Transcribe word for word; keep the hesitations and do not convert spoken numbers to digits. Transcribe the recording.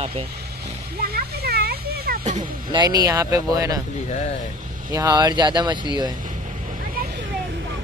पे। यहाँ पे नहाया था। नहीं नहीं, यहाँ पे वो है ना, मछली है। यहाँ और ज्यादा मछली है।